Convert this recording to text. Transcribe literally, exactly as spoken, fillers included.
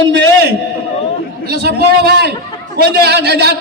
শুনবে? এগুলো সব বড় ভাই। ওই যে।